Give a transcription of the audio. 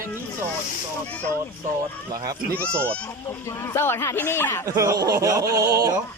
โสดโสดโสดโสด เหรอครับ นี่ก็โสด โสดค่ะที่นี่ค่ะ โอ้โห เดี๋ยว